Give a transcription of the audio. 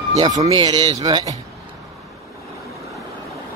Yeah, for me it is, but.